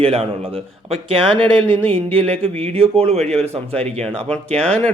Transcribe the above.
ഇന്ത്യയിലാണുള്ളത്. അപ്പോൾ കാനഡയിൽ നിന്ന് ഇന്ത്യയിലേക്ക് വീഡിയോ കോൾ വഴി അവർ സംസാരിക്കുകയാണ്. അപ്പോൾ കാനഡ.